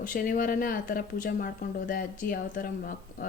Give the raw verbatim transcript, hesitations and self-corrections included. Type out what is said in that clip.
ಶನಿವಾರನೇ ಆ ಥರ ಪೂಜೆ ಮಾಡ್ಕೊಂಡು ಹೋದೆ. ಅಜ್ಜಿ ಯಾವ ಥರ.